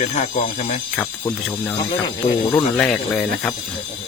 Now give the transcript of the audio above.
เป็น5กองใช่ไหม ครับคุณผู้ชมนะครับ ปูรุ่นแรกเลยนะครับ